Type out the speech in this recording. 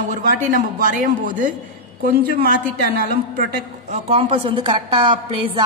ஒரு வாட்டி நம்ம வரையும் போது கொஞ்சம் மாற்றிட்டானாலும் காம்பஸ் வந்து கரெக்டாக பிளேஸ்.